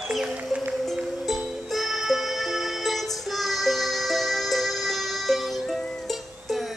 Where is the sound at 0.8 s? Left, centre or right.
Centre.